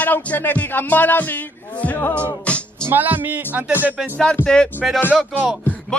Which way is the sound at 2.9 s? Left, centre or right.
Right.